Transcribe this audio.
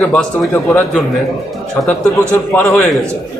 বাস্তবায়িত করার জন্যে 77 বছর পার হয়ে গেছে।